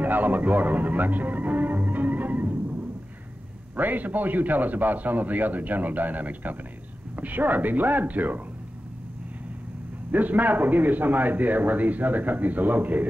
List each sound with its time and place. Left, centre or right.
0.0 s music: right
3.7 s a man's voice: right
10.1 s a man's voice: right